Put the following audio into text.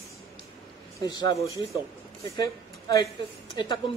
El saborcito. Es que esta combinación.